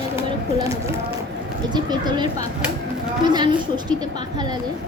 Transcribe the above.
একেবারে খোলা হবে। এই যে পেতলের পাখা, তোমরা জানো ষষ্ঠীতে পাখা লাগে।